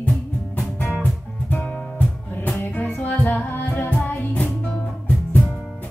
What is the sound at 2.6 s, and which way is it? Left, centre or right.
Music, left.